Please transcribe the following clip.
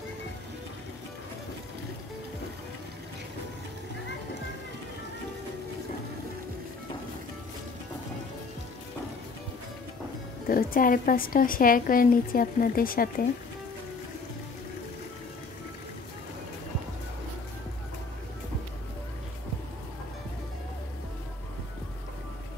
তো চারপাশটাও শেয়ার করে নিচ্ছি আপনাদের সাথে।